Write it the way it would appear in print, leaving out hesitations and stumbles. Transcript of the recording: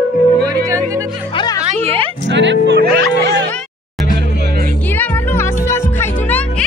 ଗିଳା ଭାଲୁ ଆସୁ ଆସୁ ଖାଇଛୁ ନା?